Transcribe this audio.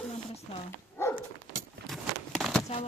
Нам прислала. Ця.